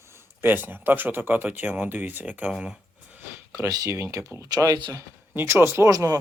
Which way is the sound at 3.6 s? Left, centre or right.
Right.